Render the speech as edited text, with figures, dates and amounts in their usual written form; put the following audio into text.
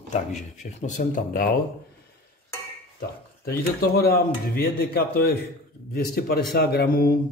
Takže všechno jsem tam dal. Tak, teď do toho dám 2 deka, to je 250 gramů.